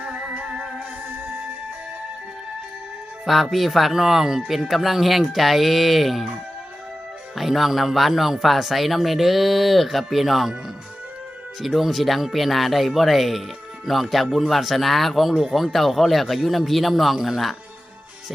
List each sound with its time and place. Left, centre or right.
0.1 s music: right
3.5 s speech: centre
7.3 s speech: centre
11.6 s speech: centre